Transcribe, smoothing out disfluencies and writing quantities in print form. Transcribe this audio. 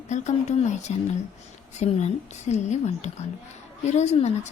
Welcome to my channel Simran silly వంటకాలు. ఈరోజు మన